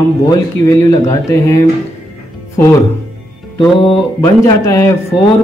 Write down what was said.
हम बॉल की वैल्यू लगाते हैं 4, तो बन जाता है 4।